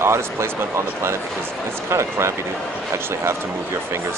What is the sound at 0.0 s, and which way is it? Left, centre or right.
Speech, right.